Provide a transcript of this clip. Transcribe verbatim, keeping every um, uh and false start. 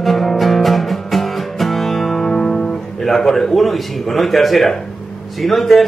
El acorde uno y cinco, no hay tercera. Si no hay tercera,